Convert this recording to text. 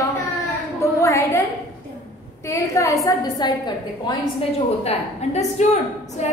तो वो head and tell का ऐसा डिसाइड करते कॉइन्स में जो होता है। अंडरस्टूड? सो।